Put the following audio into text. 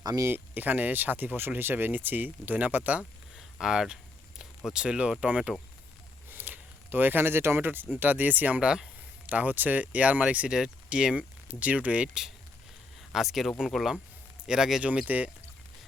আমি এখানে সাথী ফসল হিসেবে নিচ্ছি ধনিয়া পাতা আর হচ্ছে হলো টমেটো। তো এখানে যে টমেটোটা দিয়েছি আমরা তা হচ্ছে এয়ার মালিক সিডের TM028 আজকে রোপণ করলাম। এর আগে জমিতে